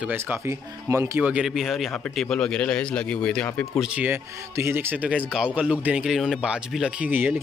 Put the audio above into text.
तो गाइस काफ़ी मंकी वगैरह भी है और यहाँ पे टेबल वगैरह गाइस लगे हुए थे, यहाँ पे कुर्सी है। तो ये देख सकते हो गाइस गाँव का लुक देने के लिए इन्होंने बाज भी रखी गई है।